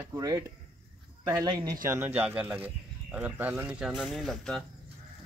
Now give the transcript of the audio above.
Accurate पहला ही निशाना जाकर लगे। अगर पहला निशाना नहीं लगता।